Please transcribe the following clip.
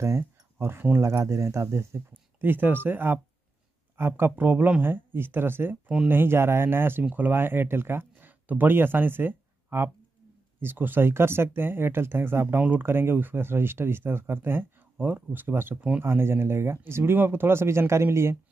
रहे हैं और फ़ोन लगा दे रहे हैं। तो आप देख सकते हैं तो इस तरह से आपका प्रॉब्लम है, इस तरह से फ़ोन नहीं जा रहा है, नया सिम खुलवाएं एयरटेल का तो बड़ी आसानी से आप इसको सही कर सकते हैं। एयरटेल thanks आप डाउनलोड करेंगे, उसके बाद रजिस्टर इस तरह करते हैं और उसके बाद से फ़ोन आने जाने लगेगा। इस वीडियो में आपको थोड़ा सा भी जानकारी मिली है।